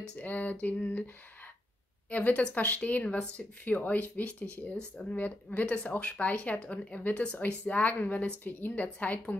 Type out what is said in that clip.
Er wird es verstehen, was für euch wichtig ist, und wird es auch speichert und er wird es euch sagen, wenn es für ihn der Zeitpunkt